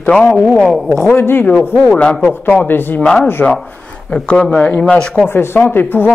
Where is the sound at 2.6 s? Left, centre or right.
Left.